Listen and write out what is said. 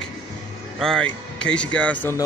All right, in case you guys don't know.